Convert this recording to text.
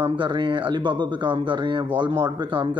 काम कर रहे हैं, अलीबाबा पे काम कर रहे हैं, वॉलमार्ट पे काम कर।